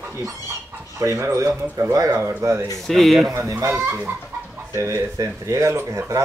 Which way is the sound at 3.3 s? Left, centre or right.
Right.